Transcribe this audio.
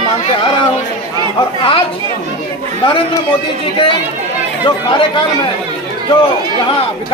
मानते आ रहा हूँ। और आज नरेंद्र मोदी जी के जो कार्यकाल में जो यहाँ।